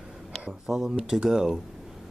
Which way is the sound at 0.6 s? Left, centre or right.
Centre.